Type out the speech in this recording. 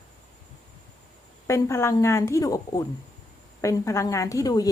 เป็นพลังงานที่ดูอบอุ่น เป็นพลังงานที่ดูเ